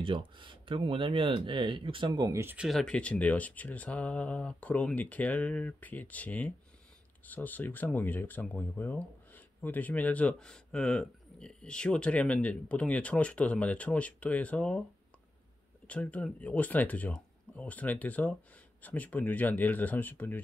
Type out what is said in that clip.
결국 뭐냐면 630, 17.4 pH인데요. 17.4 크롬 니켈 pH 써서 630이죠. 630이고요. 여기 보시면 예를 들어서 CO 처리하면 이제 보통 이제 1050도에서 만약 1050도에서 1050도는 오스테나이트죠. 오스테나이트에서 30분 유지한, 예를 들어 30분.